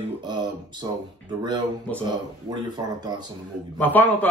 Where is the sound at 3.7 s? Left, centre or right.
Centre.